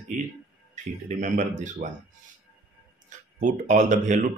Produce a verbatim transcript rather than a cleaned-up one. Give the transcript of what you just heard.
Is feet. Remember this one. Put all the value.